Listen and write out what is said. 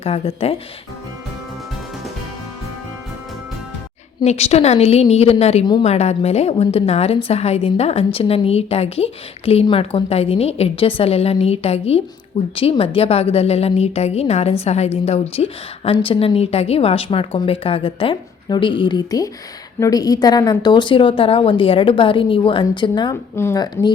ಆಗುತ್ತೆ. ನೆಕ್ಸ್ಟು ನಾನಿಲ್ಲಿ ನೀರನ್ನು ರಿಮೂವ್ ಮಾಡಾದಮೇಲೆ ಒಂದು ನಾರಿನ ಸಹಾಯದಿಂದ ಅಂಚನ್ನು ನೀಟಾಗಿ ಕ್ಲೀನ್ ಮಾಡ್ಕೊತಾ ಇದ್ದೀನಿ. ಎಡ್ಜಸ್ಸಲ್ಲೆಲ್ಲ ನೀಟಾಗಿ ಉಜ್ಜಿ, ಮಧ್ಯಭಾಗದಲ್ಲೆಲ್ಲ ನೀಟಾಗಿ ನಾರಿನ ಸಹಾಯದಿಂದ ಉಜ್ಜಿ ಅಂಚನ್ನು ನೀಟಾಗಿ ವಾಶ್ ಮಾಡ್ಕೊಬೇಕಾಗತ್ತೆ. ನೋಡಿ, ಈ ರೀತಿ. ನೋಡಿ, ಈ ಥರ ನಾನು ತೋರಿಸಿರೋ ಥರ ಒಂದು ಎರಡು ಬಾರಿ ನೀವು ಅಂಚನ್ನು.